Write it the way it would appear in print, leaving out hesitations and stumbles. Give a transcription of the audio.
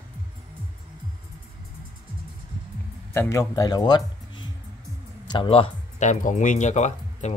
Tem nhôm đầy đủ hết. Tầm loa, tem còn nguyên nha các bác, tem.